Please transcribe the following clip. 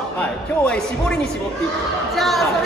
はい、今日は絞りに絞っていく。じゃあそれ。